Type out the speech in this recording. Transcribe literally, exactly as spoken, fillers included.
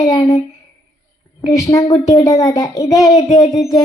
പേരാണ് കൃഷ്ണൻകുട്ടിയുടെ കഥ. ഇത് എഴുതിയത്.